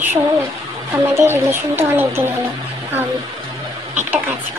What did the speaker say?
শোনো না, আমাদের রিলেশন তো অনেক দিন হলো, একটা কাজ।